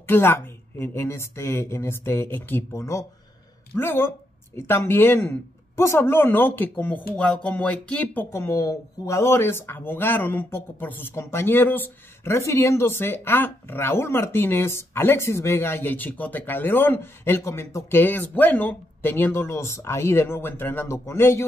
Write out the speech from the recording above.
Clave en este equipo, ¿no? Luego, también, pues habló, ¿no? Que como jugador, como equipo, como jugadores, abogaron un poco por sus compañeros, refiriéndose a Raúl Martínez, Alexis Vega y el Chicote Calderón. Él comentó que es bueno teniéndolos ahí de nuevo entrenando con ellos.